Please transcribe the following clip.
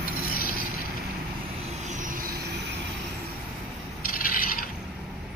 (no speech)